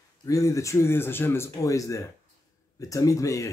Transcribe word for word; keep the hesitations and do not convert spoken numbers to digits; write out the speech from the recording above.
Really, the truth is Hashem is always there. V'tamid me'ir.